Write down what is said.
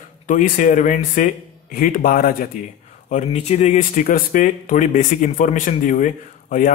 तो इस air vent से हीट बाहर आ जाती है। और नीचे दिए गए स्टिकर्स पे थोड़ी बेसिक इन्फॉर्मेशन दी हुई है और यहाँ।